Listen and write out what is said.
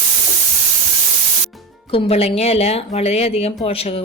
കുമ്പളങ്ങ ഇല വളരെയധികം പോഷക